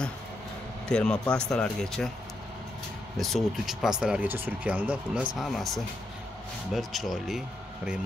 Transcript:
Termopastalargacha, sovutuvchi pastalargacha surkaldi. Xullas, hammasi bir chiroyli remont.